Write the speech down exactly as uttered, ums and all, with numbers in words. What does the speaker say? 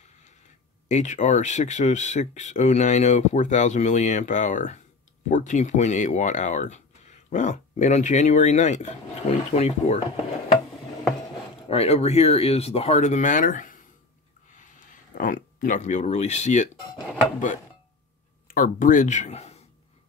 H R six oh six oh nine oh, four thousand milliamp hour, fourteen point eight watt hour. Wow, made on January ninth, twenty twenty-four. All right, over here is the heart of the matter. Um, you're not gonna be able to really see it, but our bridge.